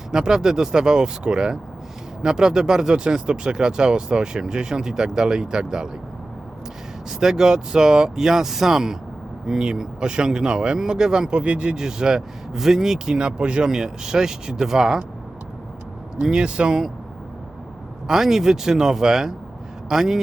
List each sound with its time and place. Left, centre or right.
0.1 s speech: centre
7.1 s speech: centre
16.2 s speech: centre
18.1 s speech: centre